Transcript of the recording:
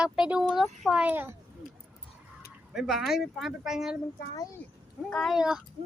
ากไปดูรถไฟอ่ะ ไม่ไปไม่ไปไปไปไงมันไกล ไกลเหรอ?